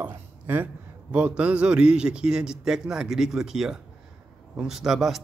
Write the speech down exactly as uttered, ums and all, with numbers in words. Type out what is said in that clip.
Né? Voltando às origens aqui, né, de técnico agrícola aqui, ó. Vamos estudar bastante.